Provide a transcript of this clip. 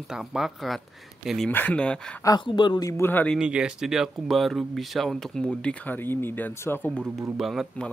Tampakat, yang dimana aku baru libur hari ini guys. Jadi aku baru bisa untuk mudik hari ini, dan so aku buru-buru banget.